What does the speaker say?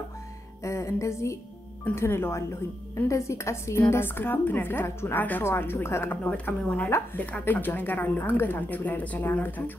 እንደዚህ እንትን እለዋለሁኝ። እንደዚህ ቀስ እያላችሁ scrub ነገር ፊታችሁን አሸዋለሁኝ ማለት ነው። በጣም የሆነ ደቃቅ ነገር አለው። አንገታችሁ ላይ፣ በተለይ አንገታችሁ።